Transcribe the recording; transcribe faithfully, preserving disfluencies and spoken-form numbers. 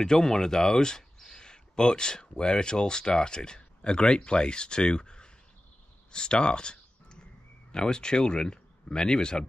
Done one of those, but where it all started. A great place to start. Now, as children, many of us had